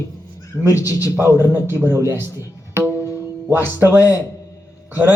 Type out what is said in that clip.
मिरचीची पावडर नक्की भरवली असते. वास्तव आहे, खरं.